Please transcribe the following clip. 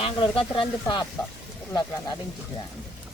நாங்கள் ஒருக்கா திறந்து பார்ப்போம், உருளைக்கிழங்கு அவிஞ்சிட்டு தான்.